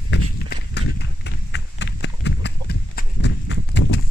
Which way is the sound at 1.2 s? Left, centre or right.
Left.